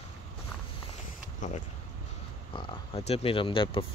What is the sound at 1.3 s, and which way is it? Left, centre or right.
Speech, left.